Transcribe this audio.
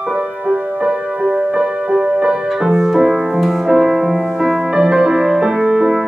(no speech)